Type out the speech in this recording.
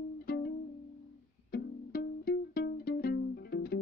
(no speech)